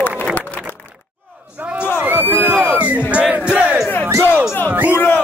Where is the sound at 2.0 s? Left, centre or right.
Right.